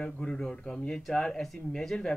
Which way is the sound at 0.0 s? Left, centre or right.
Centre.